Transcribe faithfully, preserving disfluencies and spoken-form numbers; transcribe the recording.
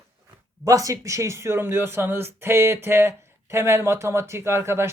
Basit bir şey istiyorum diyorsanız T Y T temel matematik arkadaşlar.